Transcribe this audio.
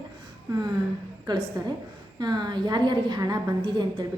ಕಳಿಸ್ತಾರೆ. ಯಾರ್ಯಾರಿಗೆ ಹಣ ಬಂದಿದೆ ಅಂತೇಳ್ಬಿಟ್ಟು.